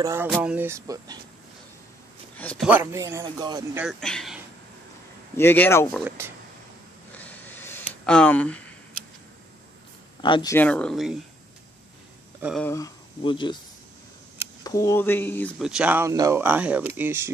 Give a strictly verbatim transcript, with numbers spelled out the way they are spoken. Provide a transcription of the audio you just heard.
All on this, but that's part of being in a garden, dirt. You get over it. Um, I generally uh, will just pull these, but y'all know I have an issue.